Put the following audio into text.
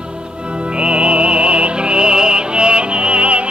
Notre